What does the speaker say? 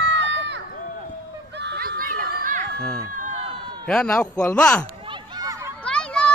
Hia nau khual mah.